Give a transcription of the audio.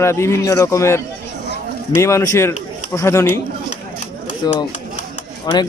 বিভিন্ন রকমের মেয়ে মানুষের প্রসাধনী, তো অনেক।